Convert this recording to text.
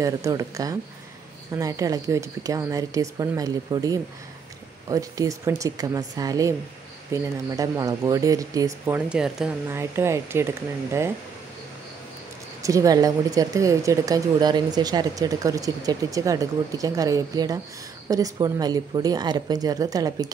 ചേർത്ത് കൊടുക്കാം. നന്നായിട്ട് ഇളക്കി യോജിപ്പിക്കാം. 1.5 ടീസ്പൂൺ മല്ലിപ്പൊടിയും 1 ടീസ്പൂൺ ചിക്കൻ മസാലയും പിന്നെ നമ്മുടെ മുളക് പൊടി 1 ടീസ്പൂണും ചേർത്ത് നന്നായിട്ട് വഴറ്റിയെടുക്കുന്നുണ്ട്. ഇച്ചിരി വെള്ളം കൂടി ചേർത്ത് വേവിച്ചെടുക്കാം. ചൂടാറിയതിന് ശേഷം അരച്ചെടുക്കുക. ഒരു ചിരിച്ചട്ടിച്ച് കടുക് പൊട്ടിക്കാം. കറിവേപ്പില ഇടാം. 1 സ്പൂൺ മല്ലിപ്പൊടി അരപ്പും ചേർത്ത് തിളപ്പിക്കാം.